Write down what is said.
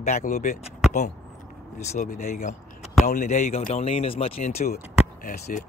Back a little bit. Boom. Just a little bit. There you go. Don't there you go. Don't lean as much into it. That's it.